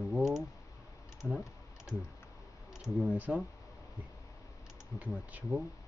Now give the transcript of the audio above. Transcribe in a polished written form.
그리고 하나, 둘 적용해서 예, 이렇게 맞추고.